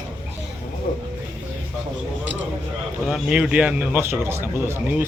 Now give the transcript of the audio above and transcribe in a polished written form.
তোরা মিডিয়া নষ্ট করিস না, বুঝছিস? নিউজ।